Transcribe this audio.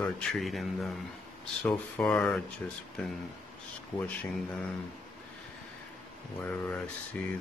Start treating them. So far, I've just been squishing them wherever I see.